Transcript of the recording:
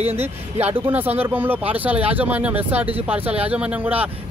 జరిగింది. ఈ అడ్డుకున్న సందర్భంలో పాఠశాల యాజమాన్యం, ఎస్ఆర్టీసీ పాఠశాల యాజమాన్యం కూడా